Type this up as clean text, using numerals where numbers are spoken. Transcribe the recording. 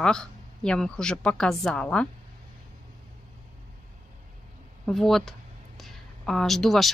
Я вам их уже показала. Вот. Жду ваших.